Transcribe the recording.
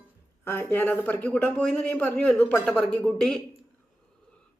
ഞാനത് പറക്കി കൂട്ടാൻ പോയെന്ന് ഞാൻ പറഞ്ഞു. അത് പട്ട പറക്കി കൂട്ടി.